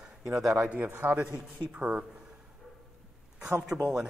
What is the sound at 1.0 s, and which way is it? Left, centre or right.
A man's voice, right.